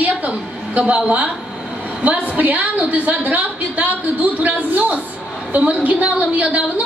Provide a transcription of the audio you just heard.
Веком кабала, воспрянут и, задрав пятак, идут в разнос. По маргиналам я давно.